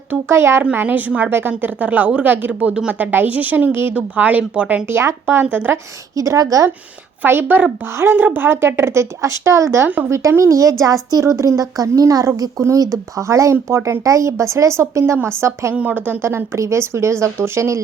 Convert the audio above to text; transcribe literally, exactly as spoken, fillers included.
ತೂಕ ಯಾರು ಮ್ಯಾನೇಜ್ ಮಾಡ್ಬೇಕಂತಿರ್ತಾರಲ್ಲ ಅವ್ರಿಗಾಗಿರ್ಬೋದು, ಮತ್ತು ಡೈಜೆಷನ್ಗೆ ಇದು ಭಾಳ ಇಂಪಾರ್ಟೆಂಟ್. ಯಾಕಪ್ಪ ಅಂತಂದ್ರೆ ಇದ್ರಾಗ ಫೈಬರ್ ಭಾಳ ಅಂದ್ರೆ ಭಾಳ ಕೆಟ್ಟ ಇರ್ತೈತಿ. ಅಷ್ಟೇ ಅಲ್ದ ವಿಟಮಿನ್ ಎ ಜಾಸ್ತಿ ಇರೋದ್ರಿಂದ ಕಣ್ಣಿನ ಆರೋಗ್ಯಕ್ಕೂ ಇದು ಭಾಳ ಇಂಪಾರ್ಟೆಂಟ. ಈ ಬಸಳೆ ಸೊಪ್ಪಿಂದ ಮಸಪ್ಪು ಹೆಂಗೆ ಮಾಡೋದಂತ ನಾನು ಪ್ರೀವಿಯಸ್ ವೀಡಿಯೋಸ್ದಾಗ ತೋರ್ಸೇನಿ.